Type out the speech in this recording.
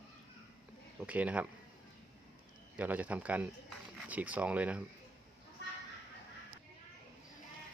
โอเคนะครับ เดี๋ยวเราจะทำการ ฉีกซองเลยนะครับ